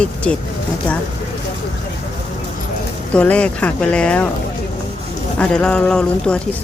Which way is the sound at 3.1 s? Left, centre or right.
Centre.